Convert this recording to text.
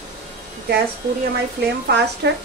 Gas पूरी हमारी flame fast है।